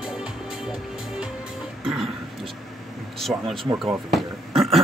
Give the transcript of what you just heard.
Just swallowing some more coffee here.